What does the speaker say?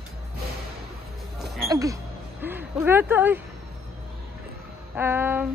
Okay. Ugata oy.